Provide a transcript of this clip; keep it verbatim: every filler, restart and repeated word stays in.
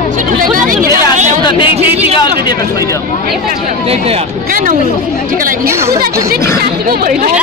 त्यही हातले उता त्यही त्यही टिका अलिकति यता छोइदेऊ। कहाँ नआउनु टिका लगाइदिनु।